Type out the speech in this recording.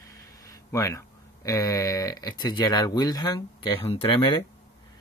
Bueno, este es Gerald Wildhand, que es un Tremere.